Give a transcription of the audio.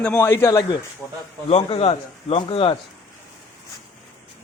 এইটা লাগবে, লঙ্কা গাছ, লঙ্কা গাছ।